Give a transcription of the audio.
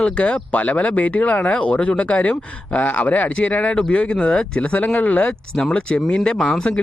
പല പല ബേറ്റുകളാണ് ഓരോ ചൂണ്ടക്കാരും അവരെ അടിച്ചു കയറ്റാനായിട്ട് ഉപയോഗിക്കുന്നത്. ചില സ്ഥലങ്ങളിൽ നമ്മൾ ചെമ്മീന്റെ മാംസം.